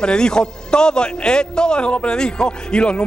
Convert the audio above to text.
Predijo todo, todo eso lo predijo y los